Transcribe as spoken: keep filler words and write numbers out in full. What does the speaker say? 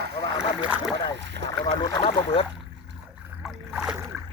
เพราะว่าเอามาเบิดบ่ได้เพราะว่ารถเอามาบ่เบิด